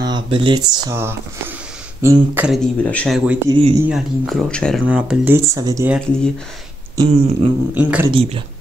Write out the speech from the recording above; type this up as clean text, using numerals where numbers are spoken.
Bellezza incredibile, cioè quei tiri lì all'incrocio erano una bellezza vederli, incredibile.